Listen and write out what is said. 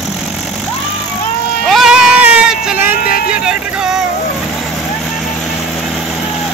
ओए चलान दे दिया ट्रैक्टर को।